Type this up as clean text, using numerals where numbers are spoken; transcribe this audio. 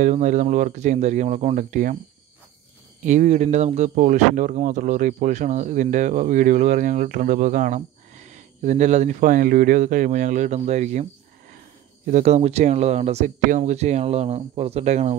വന്നാലും നമ്മൾ വർക്ക് ചെയ്യുന്നതായിരിക്കും. നമ്മളെ കോൺടാക്ട് ചെയ്യാം. ഈ വീടിന്റെ നമുക്ക് പോളിഷിന്റെ വർക്ക് മാത്രമുള്ളൂ, റീപോളിഷാണ്. ഇതിന്റെ വീഡിയോകൾ വേറെ ഞങ്ങൾ ഇട്ടിട്ടുണ്ട്, ഇപ്പോൾ കാണാം. ഇതിന്റെ എല്ലാത്തിനും ഫൈനൽ വീഡിയോ അത് കഴിയുമ്പോൾ ഞങ്ങൾ ഇടുന്നതായിരിക്കും. ഇതൊക്കെ നമുക്ക് ചെയ്യാനുള്ളതാണ്, സെറ്റ് നമുക്ക് ചെയ്യാനുള്ളതാണ്, പുറത്തിട്ടേക്കാണ്.